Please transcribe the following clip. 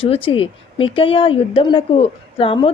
చూచి, మీకాయా యుద్ధమునకు రామోతు.